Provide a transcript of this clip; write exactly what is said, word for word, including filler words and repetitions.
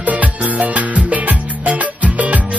(no speech)